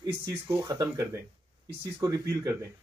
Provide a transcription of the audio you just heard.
इस चीज़ को ख़त्म कर दें, इस चीज़ को रिपील कर दें।